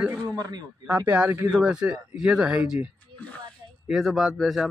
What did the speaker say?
की भी उम्र नहीं होती। हाँ, प्यार की तो वैसे ये तो है ही जी, ये तो बात वैसे आप।